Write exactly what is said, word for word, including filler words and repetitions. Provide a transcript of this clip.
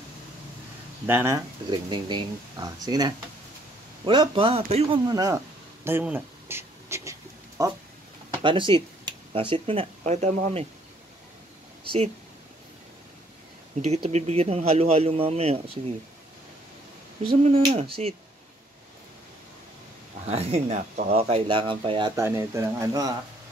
Dana, ring ding ding. Ah, sige na. Wala pa. Tayo ka muna. Tayo muna. Up. Paano sit? Ah, sit muna. Pakita mo kami. Sit. Hindi kita bibigyan ng halo-halo mamaya. Sige. Gusto mo na. Sit. Ay, nako. Kailangan pa yata nito ng ano ah.